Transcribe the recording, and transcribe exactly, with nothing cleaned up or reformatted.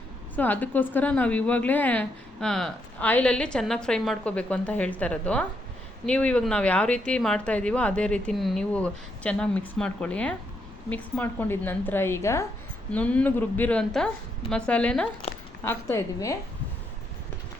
So ಅದಕ್ಕೋಸ್ಕರ ನಾವು ಇವಾಗಲೇ ಆಯಿಲಲ್ಲಿ ಚೆನ್ನಾಗಿ ಫ್ರೈ ಮಾಡ್ಕೋಬೇಕು ಅಂತ ಹೇಳ್ತಾ ಇರೋದು. ನೀವು ಇವಾಗ ನಾವು ಯಾವ ರೀತಿ ಮಾಡ್ತಾಯಿದ್ದೀವೋ ಅದೇ ರೀತಿ ನೀವು ಚೆನ್ನಾಗಿ ಮಿಕ್ಸ್ ಮಾಡ್ಕೊಳ್ಳಿ. ಮಿಕ್ಸ್ ಮಾಡ್ಕೊಂಡಿದ ನಂತರ ಈಗ ನುಣ್ಣಗೆ ರುಬ್ಬಿರೋಂಥ ಮಸಾಲೆನ ಹಾಕ್ತಾಯಿದ್ದೀವಿ.